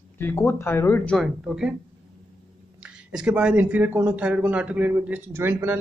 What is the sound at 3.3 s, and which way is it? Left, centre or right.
Speech, centre.